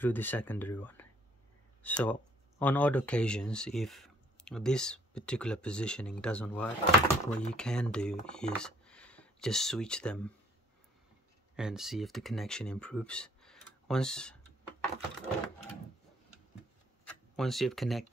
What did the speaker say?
Through the secondary one. So on odd occasions, if this particular positioning doesn't work, what you can do is just switch them and see if the connection improves. Once you've connected